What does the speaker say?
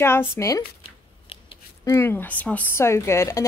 Jasmine. Smells so good. And